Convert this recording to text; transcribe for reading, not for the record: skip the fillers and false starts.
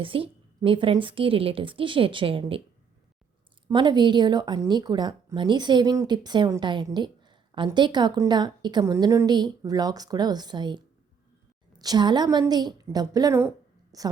మీ ఫ్రెండ్స్కి, రిలేటివ్స్కి షేర్ చేయండి. మన వీడియోలో అన్నీ కూడా మనీ సేవింగ్ టిప్సే ఉంటాయండి. అంతేకాకుండా ఇక ముందు నుండి వ్లాగ్స్ కూడా వస్తాయి. చాలామంది డబ్బులను